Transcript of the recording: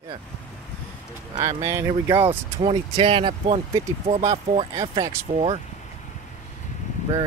Yeah. All right, man, here we go. It's a 2010 F-150 4x4 FX4. Very